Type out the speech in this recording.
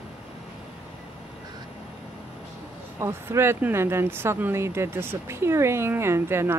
Or threatened, and then suddenly they're disappearing and they're not